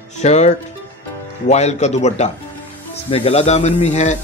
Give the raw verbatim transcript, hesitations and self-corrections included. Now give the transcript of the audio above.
Shirt, vial का दुपट्टा, इसमें गला दामन भी है।